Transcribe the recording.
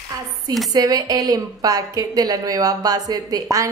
Así se ve el empaque de la nueva base de